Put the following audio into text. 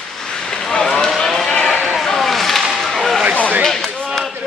Nice save.